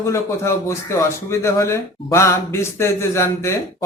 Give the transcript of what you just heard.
কোথাও বুঝতে অসুবিধা হলে বা বিস্তারিত জানতে।